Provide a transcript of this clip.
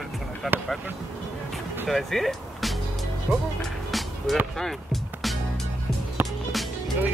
When I shot it backward. Should I see it? Go. We got time.